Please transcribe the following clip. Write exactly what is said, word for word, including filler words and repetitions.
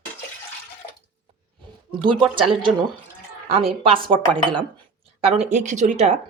দুই পট চালের জন্য আমি পাঁচ পট পানি দিলাম, কারণ এই খিচুড়িটা।